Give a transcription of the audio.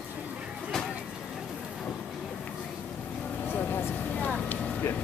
So it has. Yeah.